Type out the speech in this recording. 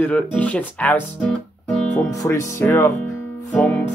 Ist jetzt aus vom Friseur, vom